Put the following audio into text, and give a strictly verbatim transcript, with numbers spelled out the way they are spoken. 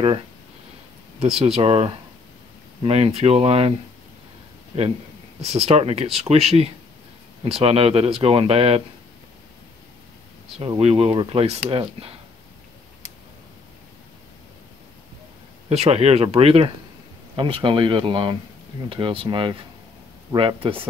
This is our main fuel line, and this is starting to get squishy, and so I know that it's going bad. So we will replace that. This right here is a breather. I'm just gonna leave it alone. You can tell somebody wrapped this